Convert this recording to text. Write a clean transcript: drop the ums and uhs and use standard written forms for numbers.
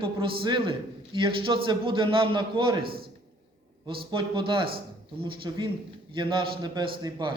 Попросили, і якщо це буде нам на користь, Господь подасть нам, тому що Він є наш небесний Батько.